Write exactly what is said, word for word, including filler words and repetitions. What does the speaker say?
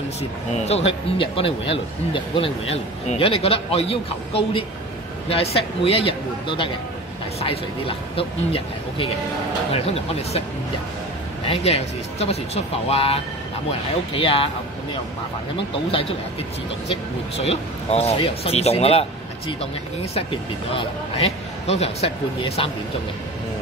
鮮。嗯所以佢五日幫你換一輪，五日幫你換一輪。嗯如果你覺得我要求高啲，你係 set 每一日換都得嘅，但係嘥水啲啦，都五日係 O K 嘅。我哋通常幫你 set 五日，誒，因為有時周不時出埠啊，嗱冇人喺屋企啊，啊咁你又麻煩咁樣倒晒出嚟啊，佢自動式換水咯，哦個水又新鮮自動㗎啦，係自動嘅，已經 set 便便咗㗎啦，係通常 set 半夜三點鐘嘅。嗯。